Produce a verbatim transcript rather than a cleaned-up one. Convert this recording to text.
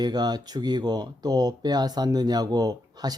내가 죽이고 또 빼앗았느냐고.